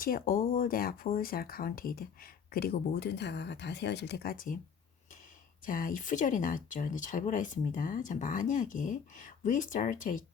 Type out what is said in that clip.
Till all the apples are counted. 그리고 모든 사과가 다 세어질 때까지. 자, if절이 나왔죠. 근데 잘 보라 했습니다. 자, 만약에 we start